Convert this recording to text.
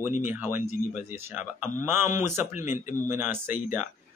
Wani mai hawan jini ba zai sha ba. Amma mu supplement ɗin muna saida.